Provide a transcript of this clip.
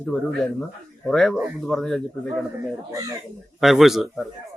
വരൂലായിരുന്നു. കുറേ ഇത് പറഞ്ഞു കഴിഞ്ഞപ്പോഴത്തേക്കാണ് പിന്നെ അവർ പോകാൻ നോക്കുന്നത്. Fire force.